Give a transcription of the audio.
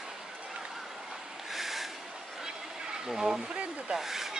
뭐 프렌드다.